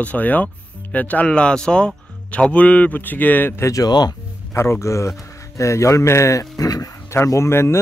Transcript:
서요. 잘라서 접을 붙이게 되죠. 바로 그 열매 잘 못 맺는.